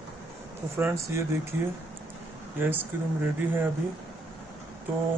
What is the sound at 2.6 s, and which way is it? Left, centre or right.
Speech, centre.